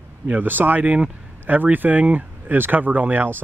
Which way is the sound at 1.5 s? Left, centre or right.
Right.